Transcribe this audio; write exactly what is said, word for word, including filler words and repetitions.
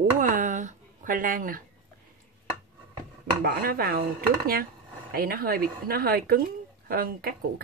Khoai lang nè, mình bỏ nó vào trước nha, tại vì nó hơi bị nó hơi cứng hơn các củ.